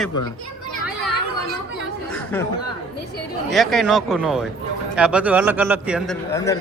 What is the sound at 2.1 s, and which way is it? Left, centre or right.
Chatter, centre.